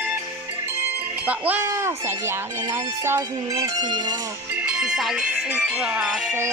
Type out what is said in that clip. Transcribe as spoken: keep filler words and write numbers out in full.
But wow, said Yang, and nine stars in you. She silent sleep.